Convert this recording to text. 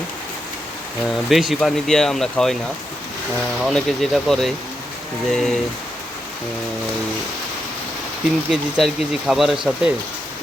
বেশি পানি দিয়ে আমরা খাওয়াই না। অনেকে যেটা করে যে 3 কেজি 4 কেজি খাবারের সাথে।